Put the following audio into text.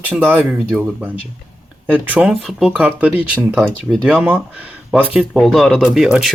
İçin daha iyi bir video olur bence. Evet, çoğunuz futbol kartları için takip ediyor ama basketbolda arada bir açıyorum.